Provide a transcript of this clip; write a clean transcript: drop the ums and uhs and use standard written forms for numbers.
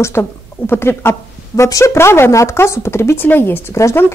Что вообще право на отказ у потребителя есть. Гражданка.